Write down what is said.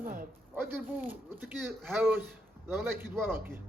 Огір быв такый герой за великі 2 рокы.